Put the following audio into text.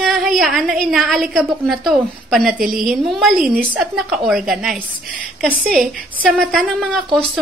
Hayaan na inaalikabok na to. Panatilihin mong malinis at naka-organize. Kasi sa mata ng mga customer,